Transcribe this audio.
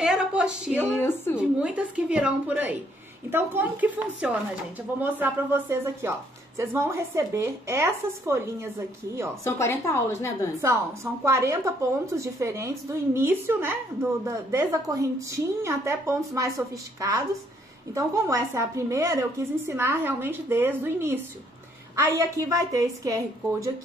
Apostila de muitas que virão por aí. Então, como que funciona, gente? Eu vou mostrar pra vocês aqui, ó. Vocês vão receber essas folhinhas aqui, ó. São 40 aulas, né, Dani? São 40 pontos diferentes do início, né? Desde a correntinha até pontos mais sofisticados. Então, como essa é a primeira, eu quis ensinar realmente desde o início. Aí, aqui vai ter esse QR Code aqui.